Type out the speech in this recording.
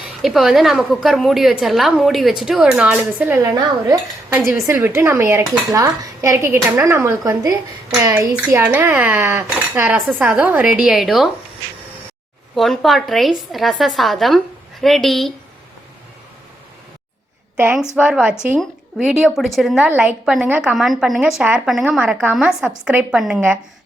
இப்போ வந்து நம்ம குக்கர் மூடி வச்சிடலாம். மூடி வச்சுட்டு ஒரு 4 விசில் இல்லைன்னா ஒரு 5 விசில் விட்டு நம்ம இறக்கிக்கலாம். இறக்கிக்கிட்டோம்னா நம்மளுக்கு வந்து ஈஸியான ரச சாதம் ரெடி ஆகிடும். One pot rice ரச சாதம் ready. Thanks for வாட்சிங். வீடியோ பிடிச்சிருந்தா லைக் பண்ணுங்கள், கமெண்ட் பண்ணுங்கள், ஷேர் பண்ணுங்கள், மறக்காமல் சப்ஸ்கிரைப் பண்ணுங்கள்.